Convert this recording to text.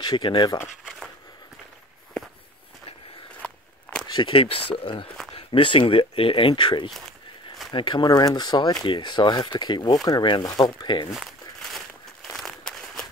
Chicken ever. She keeps missing the entry and coming around the side here, so I have to keep walking around the whole pen.